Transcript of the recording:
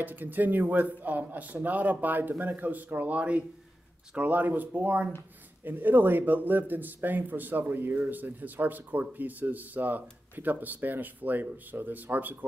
To continue with a sonata by Domenico Scarlatti. Scarlatti was born in Italy but lived in Spain for several years, and his harpsichord pieces picked up a Spanish flavor. So this harpsichord